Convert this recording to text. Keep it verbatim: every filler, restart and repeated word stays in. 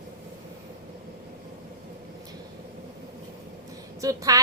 สุดท้าย